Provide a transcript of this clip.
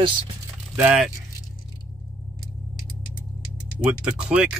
That with the click